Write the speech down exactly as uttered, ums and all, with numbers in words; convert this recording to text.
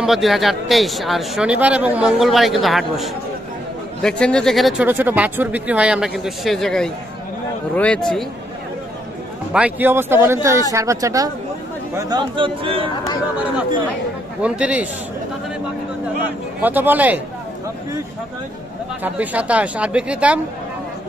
দুই হাজার তেইশ আর শনিবার এবং মঙ্গলবারে কিন্তু হাট বসে। দেখছেন যে যেখানে ছোট ছোট বাছুর বিক্রি হয়, আমরা কিন্তু সে জায়গায় রয়েছি। ভাই কি অবস্থা বলেন তো এই ষাঁড় বাচ্চাটা? উনত্রিশ। কত বলে? ছাব্বিশ সাতাশ। আর বিক্রির দাম?